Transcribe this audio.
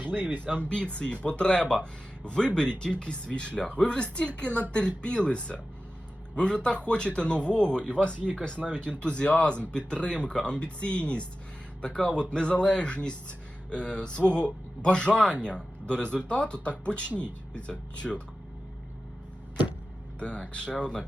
Можливість, амбіції, потреба. Виберіть тільки свій шлях. Ви вже стільки натерпілися. Ви вже так хочете нового, і у вас є якась навіть ентузіазм, підтримка, амбіційність, така от незалежність свого бажання до результату. Так почніть. Дивіться, чітко. Так, ще одна.